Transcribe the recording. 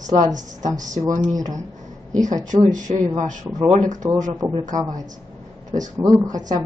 сладости там всего мира. И хочу еще и ваш ролик тоже опубликовать. То есть было бы хотя бы.